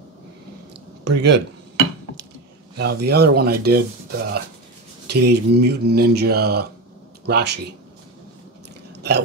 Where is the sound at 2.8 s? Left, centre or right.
Right.